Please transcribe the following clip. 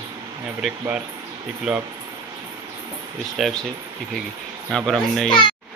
यहाँ पर एक बार देख लो आप, इस टाइप से दिखेगी। यहाँ पर हमने ये।